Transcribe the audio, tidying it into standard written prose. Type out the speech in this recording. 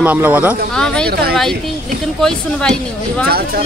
मामला हुआ था? हाँ, वही करवाई थी, लेकिन कोई सुनवाई नहीं हुई वहाँ।